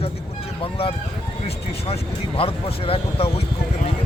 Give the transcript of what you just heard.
করছে, বাংলার কৃষ্টি সংস্কৃতি, ভারতবর্ষের একতা ঐক্যকে ভেঙে।